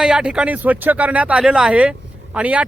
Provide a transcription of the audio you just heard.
या ठिकाणी स्वच्छ करण्यात आलेलं आहे आणि या.